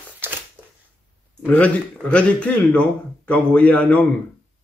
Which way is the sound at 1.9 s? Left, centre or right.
Centre.